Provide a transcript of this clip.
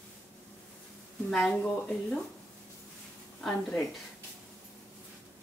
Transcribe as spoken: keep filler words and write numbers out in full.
Mango yellow and red.